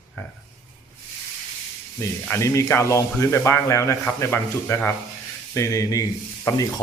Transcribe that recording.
นี่อันนี้มีการรองพื้นไปบ้างแล้วนะครับ ในบางจุดนะครับ นี่นี่นี่ตำหนิข